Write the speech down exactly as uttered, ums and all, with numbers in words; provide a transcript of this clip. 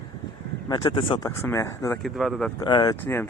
Meczety są tak w sumie, no takie dwa dodatkowe, e, czy nie wiem.